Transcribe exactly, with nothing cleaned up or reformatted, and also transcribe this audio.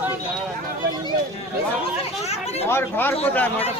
ঘর ঘর কোথায়? মোটর।